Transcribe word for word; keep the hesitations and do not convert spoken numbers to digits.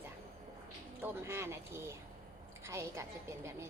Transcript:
จ้ะ ต้มห้านาที ไข่ก็จะเป็นแบบนี้